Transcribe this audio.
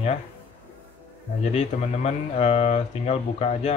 Ya. Nah, jadi teman-teman tinggal buka aja.